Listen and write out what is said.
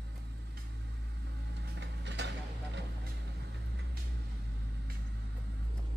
(no speech)